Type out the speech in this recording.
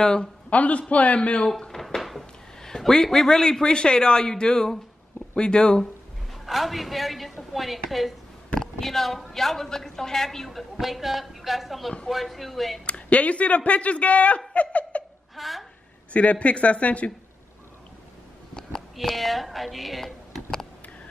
I'm just playing, Milk. We really appreciate all you do. We do. I'll be very disappointed because, you know, y'all was looking so happy. You wake up, you got something to look forward to, and... Yeah, you see the pictures, girl? Huh? See that pics I sent you? Yeah, I did.